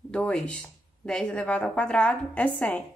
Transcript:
2. 10 elevado ao quadrado é 100.